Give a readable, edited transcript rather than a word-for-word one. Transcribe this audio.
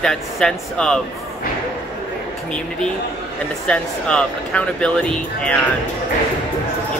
That sense of community and the sense of accountability and, you